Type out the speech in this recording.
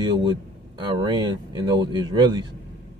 Deal with Iran and those Israelis.